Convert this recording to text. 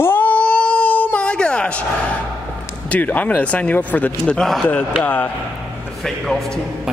Oh my gosh! Dude, I'm going to sign you up for the fake golf team.